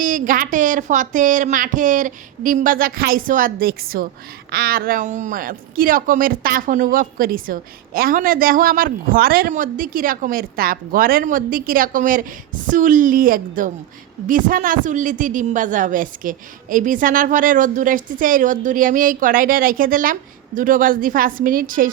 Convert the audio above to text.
ঘাটের, পথের, মাঠের ডিম ভাজা খাইছো আর দেখছো আর কীরকমের তাপ অনুভব করিছো। এখন দেখো আমার ঘরের মধ্যে কীরকমের তাপ, ঘরের মধ্যে কীরকমের চুল্লি, একদম বিছানা চুল্লিতে ডিম ভাজা হবে আজকে। এই বিছানার পরে রোদ্দুর আসতেছে, এই রোদ্দুরি আমি এই কড়াইটা রেখে দিলাম 2টো বাজদি 5 মিনিট। সেই।